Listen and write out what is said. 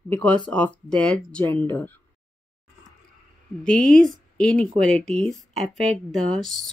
because of their gender. These inequalities affect the